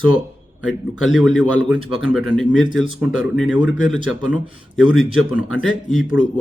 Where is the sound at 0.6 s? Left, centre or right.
Centre.